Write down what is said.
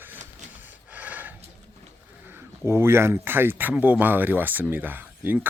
오얀 타이 탐보 마을에 왔습니다.